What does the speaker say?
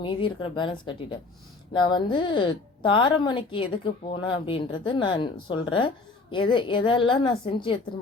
மீதி இருக்கிற பேலன்ஸ் கட்டிட்டேன். நான் வந்து தாரமணிக்கு எதுக்கு போனேன் அப்படின்றது நான் சொல்கிறேன். எதெல்லாம் நான் செஞ்சு எடுத்துன்னு.